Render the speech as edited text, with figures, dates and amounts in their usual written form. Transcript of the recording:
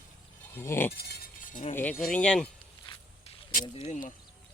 Eh, ko rin yan. Hindi mo.